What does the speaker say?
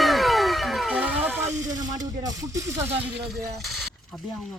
கொலகார பாவிட்டு என்ன மாட்டி விட்டேடா. குட்டி பிசாசு ஆகுது. அப்படியே அவங்க.